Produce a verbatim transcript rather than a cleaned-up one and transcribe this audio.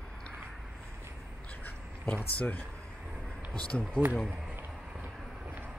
Prace postępują.